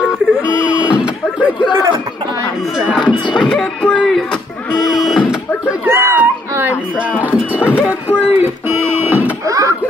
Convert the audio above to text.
I can't get out! I'm trapped. I can't breathe! I can't get out! I'm trapped. I can't breathe! I can't get